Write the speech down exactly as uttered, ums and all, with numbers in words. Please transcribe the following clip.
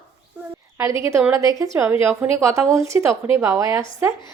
আর এদিকে তোমরা দেখেছো, আমি যখনই কথা বলছি তখনই বাবাই আসছে।